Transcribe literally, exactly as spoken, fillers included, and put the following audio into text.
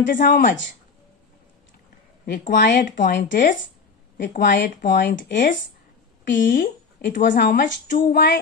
Is how much? Required point is, required point is P. It was how much? two y.